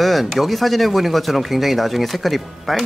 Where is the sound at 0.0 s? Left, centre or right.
Centre.